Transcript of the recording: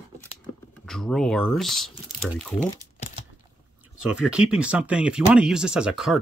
Drawers. Very cool. So if you're keeping something, if you want to use this as a card